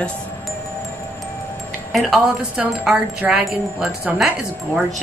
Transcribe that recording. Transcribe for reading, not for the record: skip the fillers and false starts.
And all of the stones are dragon bloodstone. That is gorgeous.